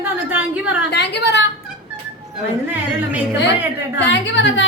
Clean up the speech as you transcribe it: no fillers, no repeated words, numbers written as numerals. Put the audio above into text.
Thank you പറ. Thank you പറ. അതിന് നേരല്ല, മേക്കപ്പ് കഴിയട്ടെ. Thank you പറ.